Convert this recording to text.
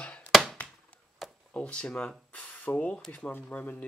Ultima 4, if my Roman